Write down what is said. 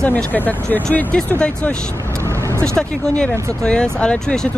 Zamieszkać, tak czuję. Czuję, jest tutaj coś takiego, nie wiem, co to jest, ale czuję się tu.